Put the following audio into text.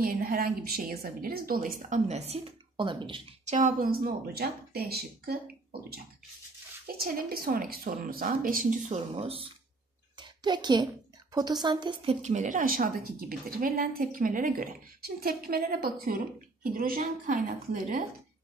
Yerine herhangi bir şey yazabiliriz. Dolayısıyla amino asit olabilir. Cevabınız ne olacak? D şıkkı olacak. Geçelim bir sonraki sorumuza. Beşinci sorumuz. Diyor ki fotosentez tepkimeleri aşağıdaki gibidir. Verilen tepkimelere göre. Şimdi tepkimelere bakıyorum. Hidrojen kaynakları